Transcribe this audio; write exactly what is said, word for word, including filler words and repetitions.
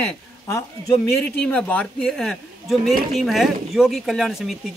हाँ, जो मेरी टीम है भारतीय, जो मेरी टीम है योगी कल्याण समिति।